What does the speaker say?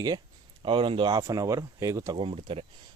ಅವರೊಂದು half an hour ಹೇಗೂ ತೊಗೊಂಡ್ಬಿಡ್ತಾರೆ.